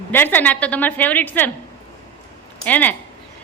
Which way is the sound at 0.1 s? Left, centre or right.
Centre.